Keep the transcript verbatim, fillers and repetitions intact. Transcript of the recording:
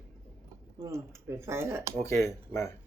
อืมปิดไฟแล้ว โอเค มา